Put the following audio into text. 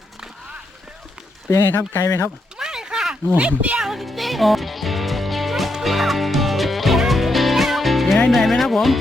เป็นยังไงครับไกลไหมครับ ไม่ค่ะ โอ้ นิดเดียวจริง ยังไงเหนื่อยไหมครับผม